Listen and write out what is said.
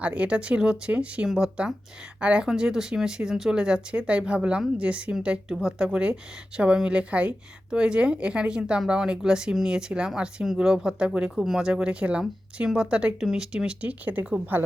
আর এটা ছিল হচ্ছে শিম ভর্তা। আর এখন যেহেতু শিমের সিজন চলে যাচ্ছে, তাই ভাবলাম যে শিমটা একটু ভর্তা করে সবাই মিলে খাই। তো এই যে এখানে কিন্তু আমরা অনেকগুলো শিম নিয়েছিলাম, আর শিমগুলো ভর্তা করে খুব মজা করে খেলাম। শিম ভর্তাটা একটু মিষ্টি মিষ্টি, খেতে খুব ভালো।